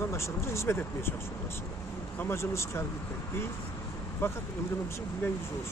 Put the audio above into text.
Vatandaşlarımıza hizmet etmeye çalışıyoruz aslında. Amacımız kar gütmek değil, fakat Ilgın'ımızın gülen yüzü olsun.